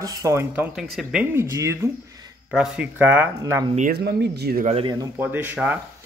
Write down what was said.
Só. Então tem que ser bem medido para ficar na mesma medida, galerinha. Não pode deixar.